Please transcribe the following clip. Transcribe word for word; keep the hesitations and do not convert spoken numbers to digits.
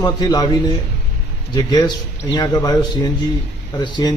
માંથી લાવીને જે ગેસ અહીંયા આગળ બાયો સીએનજી અરે સીએનજી.